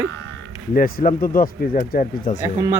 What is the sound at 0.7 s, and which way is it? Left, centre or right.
Speech, left.